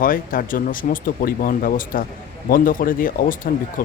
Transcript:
হয়, তার জন্য সমস্ত পরিবহন ব্যবস্থা বন্ধ করে দিয়ে অবস্থান বিক্ষোভ।